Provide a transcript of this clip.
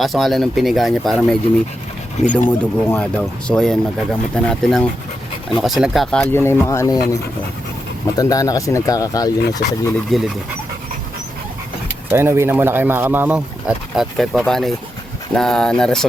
Kaso nga lang nung piniga niya parang medyo may dumudugo nga daw. So ayan, magagamot na natin ng ano kasi nagkakalyo na yung mga ano yan eh. Oh. Matanda na kasi nagkakakalyo na siya sa gilid-gilid eh. So ayun, uwi na muna kayo mga kamamaw. At kahit pa paano eh, na-resolve.